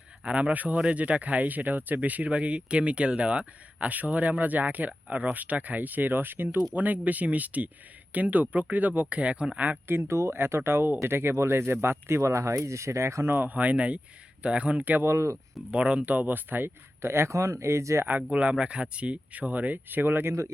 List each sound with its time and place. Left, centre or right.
0.3 s speech: right
6.7 s speech: right
9.8 s speech: right
10.3 s speech: right
13.3 s speech: right
15.0 s speech: right
15.7 s speech: right
16.0 s speech: right
17.0 s speech: right
18.2 s speech: right